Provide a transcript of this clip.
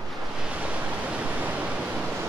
(no speech)